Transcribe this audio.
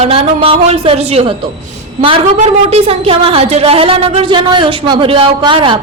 ભાવનાનો માહોલ સર્જ્યો હતો. માર્ગો પર મોટી સંખ્યામાં હાજર રહેલા નગરજનોએ ઉષ્માભર્યો આવકાર.